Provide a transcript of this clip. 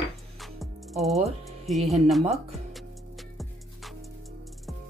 और ये है नमक।